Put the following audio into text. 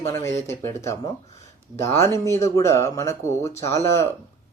మనం ఏదైతే పెడతామో దాని మీద కూడా మనకు చాలా.